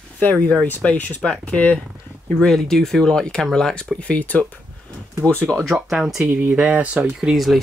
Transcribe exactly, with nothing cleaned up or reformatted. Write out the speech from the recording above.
Very, very spacious back here. You really do feel like you can relax, put your feet up. You've also got a drop down T V there, so you could easily